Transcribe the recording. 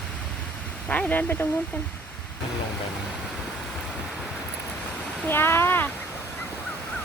ไปเดินไปตรงนู้นกัน มันลงไป ยา